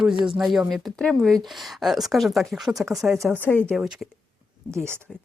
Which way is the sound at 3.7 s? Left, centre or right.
Centre.